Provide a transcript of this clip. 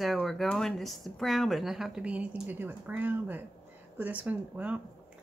So we're going, this is brown, but it doesn't have to be anything to do with brown, but this one, well,